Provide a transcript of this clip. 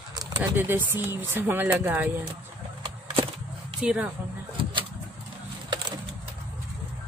Nade-deceive sa mga lagayan. Sira ko na.